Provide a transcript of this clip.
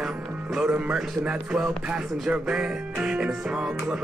Load of merch in that 12-passenger van. In a small club.